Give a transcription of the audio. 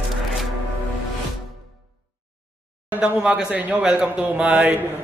Magandang umaga sa inyo. Welcome to my